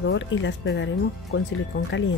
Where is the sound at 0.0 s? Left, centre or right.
Left.